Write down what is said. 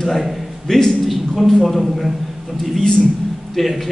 Drei wesentlichen Grundforderungen und Devisen der Erklärung.